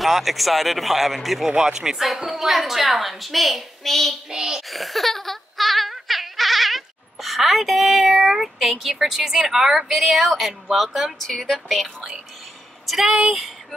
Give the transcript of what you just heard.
Not excited about having people watch me. So who won the challenge? Me. Me. Me. Hi there. Thank you for choosing our video and welcome to the family. Today,